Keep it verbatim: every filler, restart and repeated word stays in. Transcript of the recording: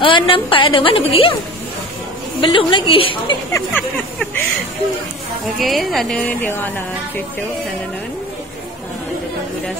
Oh, enam empat ada. Mana pergi ya? Belum lagi. Okey, sana dia orang nak cucuk sana non. Ha, dia tunggu dah.